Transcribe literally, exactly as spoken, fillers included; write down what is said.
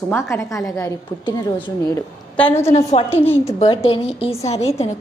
సుమ కనకాల గారి పుట్టినరోజు నేడు. తను తన ఫార్టీ నైన్త్ బర్త్డేని ఈసారి తన